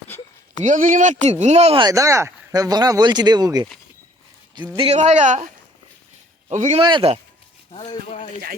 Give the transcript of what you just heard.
তুইও বিড়ি মারছিস? ঘুমা ভাই, দাঁড়া, বাঁড়া বলছি দেবুকে। দিকে ভাইরা, ও বিড়ি মারে তা।